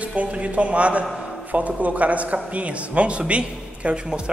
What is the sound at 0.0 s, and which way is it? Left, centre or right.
A man's voice, right.